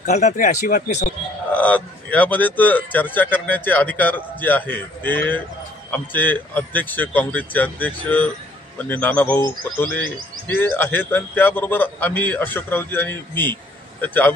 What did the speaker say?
काल रात्री अशी बातमी यामध्ये तर चर्चा करण्याचे अधिकार जे आहे ते आमचे अध्यक्ष, काँग्रेसचे अध्यक्ष म्हणजे नानाभाऊ पटोले हे आहेत आणि त्याबरोबर आम्ही अशोकरावजी आणि मी त्याच्या.